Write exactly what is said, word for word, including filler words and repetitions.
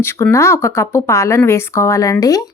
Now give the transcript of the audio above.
ఉంచుకున్న ఒక కప్పు పాలను వేసుకోవాలండి.